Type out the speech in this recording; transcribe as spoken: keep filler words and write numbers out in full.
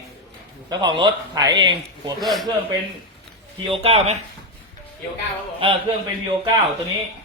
เจ้าของรถขายเอง หัวเครื่องเครื่องเป็น พี โอ เก้า ไหม เกียวเก้าครับผม เออเครื่องเป็น พี โอ เก้า ตัวนี้